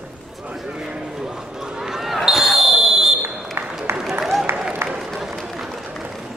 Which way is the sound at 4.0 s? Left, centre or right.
Centre.